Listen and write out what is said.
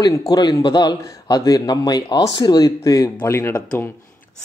குரல் என்பதால் அது நம்மை ஆசீர்வதித்து வழிநடத்தும்.